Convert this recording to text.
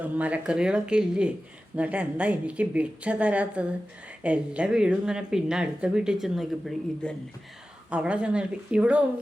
മലക്കറികളൊക്കെ ഇല്ലേ, എന്നിട്ട് എന്താ എനിക്ക് ഭിക്ഷ തരാത്തത്? എല്ലാ വീടും ഇങ്ങനെ. പിന്നെ അടുത്ത വീട്ടിൽ ചെന്ന് നോക്കിയപ്പോഴും ഇത് തന്നെ. അവിടെ ചെന്ന് നോക്കിയപ്പോൾ ഇവിടെ.